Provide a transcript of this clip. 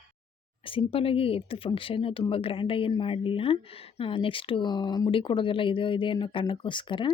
ಸಿಂಪಲಾಗಿ ಇತ್ತು ಫಂಕ್ಷನ್ನು, ತುಂಬ ಗ್ರ್ಯಾಂಡಾಗಿ ಏನು ಮಾಡಲಿಲ್ಲ. ನೆಕ್ಸ್ಟು ಮುಡಿ ಕೊಡೋದೆಲ್ಲ ಇದೆ ಇದೆ ಅನ್ನೋ ಕಾರಣಕ್ಕೋಸ್ಕರ.